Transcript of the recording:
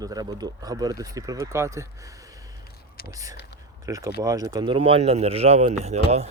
Треба до габаритності привикати. Ось. Кришка багажника нормальна, не ржава, не гнила.